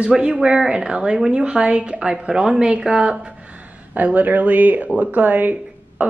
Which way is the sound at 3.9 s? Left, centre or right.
Right.